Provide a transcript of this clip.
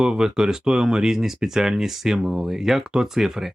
Використовуємо різні спеціальні символи, як то цифри.